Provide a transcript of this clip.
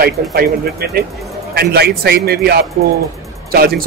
i10 500 में थे। And right side में भी आपको चार्जिंग।